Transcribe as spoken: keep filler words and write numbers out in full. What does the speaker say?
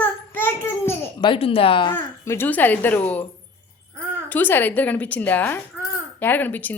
బయట ఉందా? మీరు చూసారు ఇద్దరు? చూసారా? ఇద్దరు కనిపించిందా? ఏడ కనిపించింది?